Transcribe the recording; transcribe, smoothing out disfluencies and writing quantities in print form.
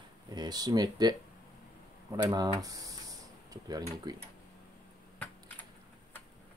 締めてもらいます。ちょっとやりにくいね。